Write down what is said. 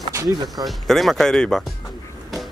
Ide kaj. Jel ima kaj riba?